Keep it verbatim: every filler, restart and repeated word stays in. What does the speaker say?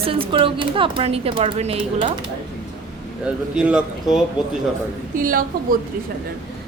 Exchange করেও কিন্তু আপনারা নিতে পারবেন এইগুলো। এটা আসবে তিন লক্ষ বত্রিশ হাজার টাকা। তিন লক্ষ বত্রিশ হাজার।